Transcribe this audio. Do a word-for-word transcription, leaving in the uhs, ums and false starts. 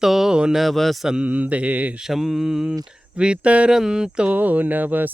നവസന്ദേശം വിതരന്തോ നവ.